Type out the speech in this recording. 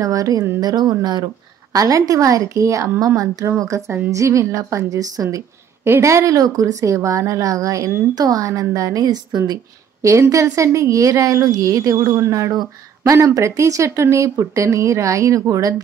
వారు ఎందరో ఉన్నారు. అలాంటి వారికి అమ్మ మంత్రం ఒక సంజీవినిలా పనిచేస్తుంది. ఎడారిలో కురిసే వానలాగా ఎంతో ఆనందాన్ని ఇస్తుంది. ఏం తెలుసండి ఏ రాయిలో ఏ దేవుడు ఉన్నాడో? మనం ప్రతి చెట్టుని, పుట్టని, రాయిని కూడా.